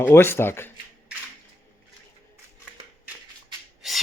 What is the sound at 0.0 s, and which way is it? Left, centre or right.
Speech, centre.